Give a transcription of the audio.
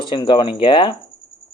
Question கவனிங்க.